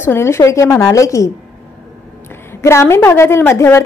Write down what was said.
सुनील शेळके म्हणाले की, ग्रामीण भागातील मध्यवर्ती.